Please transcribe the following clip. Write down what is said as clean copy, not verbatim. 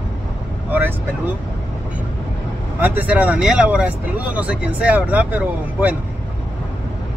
Ahora es Peludo. Antes era Daniel, ahora es Peludo, no sé quién sea, ¿verdad? Pero bueno.